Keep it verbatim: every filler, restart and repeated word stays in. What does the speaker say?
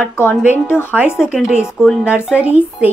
Convent High Secondary School nursery से।